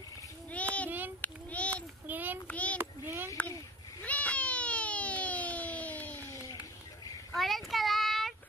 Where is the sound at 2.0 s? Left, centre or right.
Right.